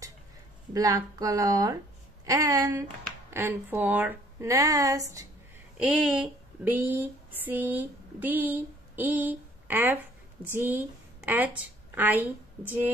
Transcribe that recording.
Black color. N, N for nest. A, B, C, D, E, F, G, H, I, J.